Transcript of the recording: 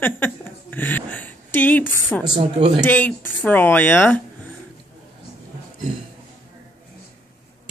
Deep Let's not go there. Deep fryer.